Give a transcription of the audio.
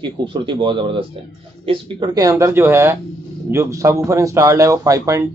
की खूबसूरती बहुत ज़बरदस्त है। इस स्पीकर के अंदर जो है जो सब वूफर इंस्टॉल्ड है वो 5.